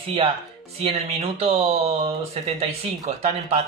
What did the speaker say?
Decía, si en el minuto 75 están empatados.